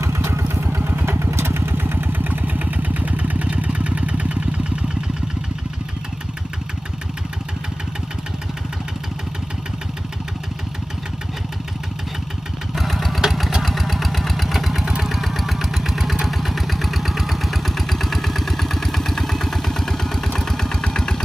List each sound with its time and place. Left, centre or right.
0.0 s vehicle: right
0.7 s motorcycle: right
1.0 s vehicle: right
12.7 s engine: centre